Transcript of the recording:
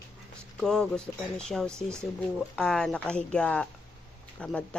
Diyos ko, gusto pa ni Xiao si subuan, nakahiga. Tamad.